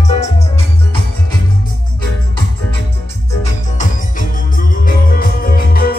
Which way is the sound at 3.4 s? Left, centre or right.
Left.